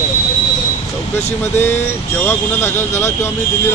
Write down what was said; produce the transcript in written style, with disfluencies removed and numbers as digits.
चौकशीमध्ये जेव्हा गुन्हा दाखल झाला तेव्हा मी दिल्लीला.